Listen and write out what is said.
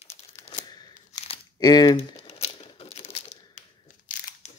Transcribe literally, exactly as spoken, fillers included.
And